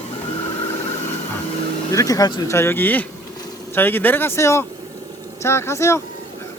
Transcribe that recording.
이렇게 갈 수 있는. 자, 여기 내려가세요. 자, 가세요.